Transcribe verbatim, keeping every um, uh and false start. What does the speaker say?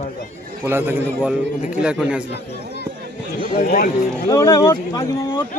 পলাশদা কিন্তু বল কিন্তু ক্লিয়ার করে নিয়ে আসলো।